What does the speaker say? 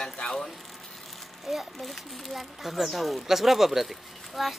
Tahun. Iya, baru 9 tahun. 9 tahun. Kelas berapa berarti? Kelas.